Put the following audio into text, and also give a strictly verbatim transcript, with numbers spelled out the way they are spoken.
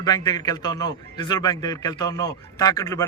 Bank దగ్గరికి వెళ్తా ఉన్నావు, రిజర్వ్ బ్యాంక్ దగ్గరికి వెళ్తా ఉన్నావు, తాకట్లు.